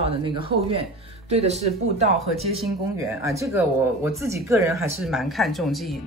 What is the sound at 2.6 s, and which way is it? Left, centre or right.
Speech, centre.